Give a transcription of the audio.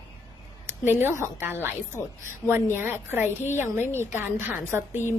ในเรื่องของการไลฟ์สด วันนี้ใครที่ยังไม่มีการผ่าน stream.